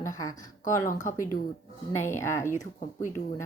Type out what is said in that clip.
นะคะ ก็ลองเข้าไปดูในYouTube ของปุ้ยดูนะ